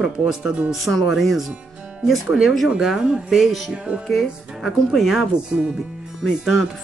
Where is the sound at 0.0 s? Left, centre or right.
Centre.